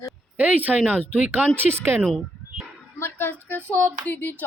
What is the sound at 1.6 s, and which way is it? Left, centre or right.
Speech, right.